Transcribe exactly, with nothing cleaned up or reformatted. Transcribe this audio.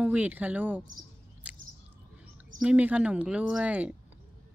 วิดค่ะลูก ไม่มีขนมกล้วย